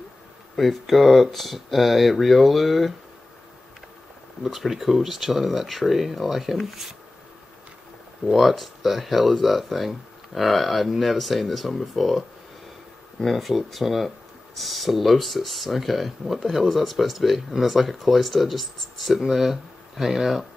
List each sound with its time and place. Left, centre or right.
0.6 s speech: centre
4.4 s speech: centre
8.3 s speech: centre